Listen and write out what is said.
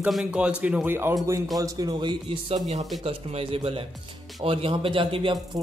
Incoming call screen हो गई, outgoing call screen हो गई, ये सब यहाँ पे कस्टमाइजेबल है। और यहाँ पे जाके भी आप